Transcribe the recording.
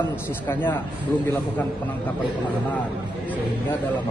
Siskanya belum dilakukan penangkapan penahanan, sehingga dalam